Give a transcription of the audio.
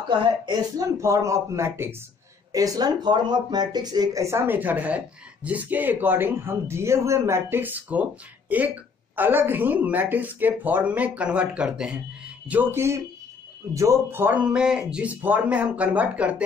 आपका है echelon form of matrix. Echelon form of matrix एक ऐसा मेथड है जिसके अकॉर्डिंग हम दिए हुए मैट्रिक्स को एक अलग ही मैट्रिक्स के फॉर्म में कन्वर्ट करते हैं, जो कि जिस फॉर्म में हम कन्वर्ट करते।